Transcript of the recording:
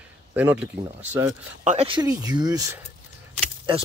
They're not looking nice. So I actually use, as